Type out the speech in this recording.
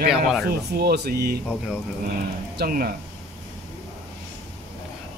变化了是吧？-21。 OK。嗯，正了。